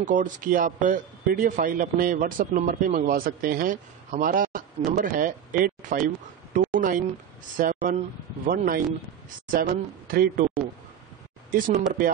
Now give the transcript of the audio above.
Codes की आप PDF file अपने व्हाट्सएप नंबर पे मंगवा सकते हैं। हमारा नंबर है 8529719732। इस नंबर पे।